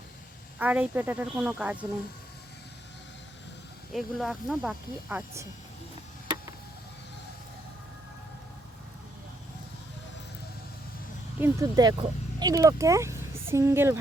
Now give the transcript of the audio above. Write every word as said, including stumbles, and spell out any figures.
আর এই পেটাটার কোনো কাজ নেই, এগুলো এখনও বাকি আছে। কিন্তু দেখো এগুলোকে সিঙ্গেল।